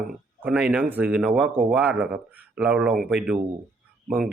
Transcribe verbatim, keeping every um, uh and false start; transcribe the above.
ก็ในหนังสือนวโกวาทแหละครับ เราลองไปดูบาง